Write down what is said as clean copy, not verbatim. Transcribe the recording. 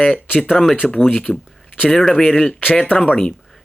ചിത്രം വെച്ച് പൂജിക്കും, ചിലരുടെ പേരിൽ ക്ഷേത്രം പണിയും.